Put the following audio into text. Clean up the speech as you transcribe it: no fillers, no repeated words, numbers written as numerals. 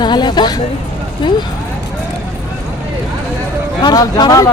రాలేక మేము.